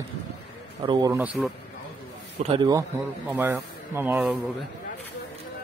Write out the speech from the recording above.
আৰু অৰুণাচলত পঠাই দিব মোৰ মামাৰ বাবে।